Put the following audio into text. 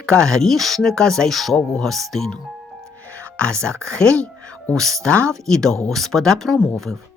Грішника зайшов у гостину. А Закхей устав і до Господа промовив.